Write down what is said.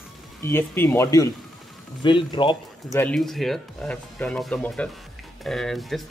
ESP module will drop values here. I have turned off the motor, and this